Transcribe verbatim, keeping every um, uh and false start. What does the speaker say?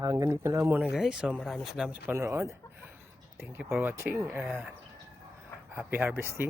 Hanggang dito lang muna, guys. So maraming salamat sa panonood. Thank you for watching. Uh, happy harvesting.